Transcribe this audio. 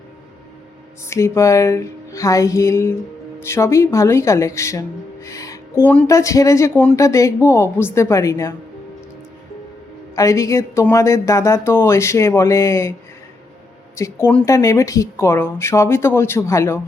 Slipper, high heel সবই ভালোই collection. কোনটা ছেড়ে যে কোনটা দেখবো বুঝতে পারি না। আর এদিকে তোমাদের দাদা তো এসে বলে যে কোনটা নেবে ঠিক করো, সবই তো বলছো ভালো।